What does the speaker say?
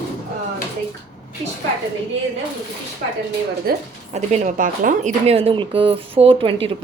Like fish pattern, இதே இதில் உங்களுக்கு ஃபிஷ் பேட்டர்ன்லேயே வருது. அதுவுமே நம்ம பார்க்கலாம். இதுவுமே வந்து உங்களுக்கு 420 ருபீஸ்.